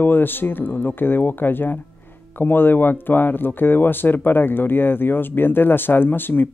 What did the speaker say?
Debo decirlo, lo que debo callar, cómo debo actuar, lo que debo hacer para gloria de Dios, bien de las almas y mi